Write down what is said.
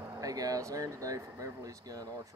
Hey guys, Aaron today for Beverly's Gun Archery.